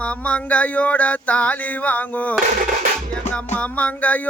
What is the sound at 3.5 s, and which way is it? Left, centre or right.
Music, left.